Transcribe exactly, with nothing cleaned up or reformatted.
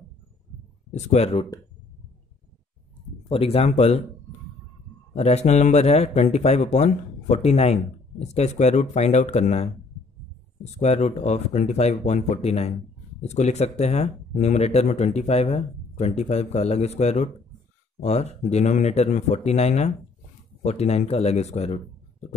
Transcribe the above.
Square root. For example, rational number है twenty five upon forty nine, इसका square root find out करना है। Square root of twenty five upon forty nine, इसको लिख सकते हैं न्यूमरेटर में ट्वेंटी फाइव है, ट्वेंटी फाइव का अलग स्क्वायर रूट, और डिनोमिनेटर में फोर्टी नाइन है, फोर्टी नाइन का अलग स्क्वायर रूट। तो।